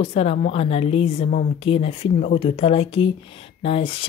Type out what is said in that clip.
Kosala mwa analyse mwa moke na film oyo totalaki na.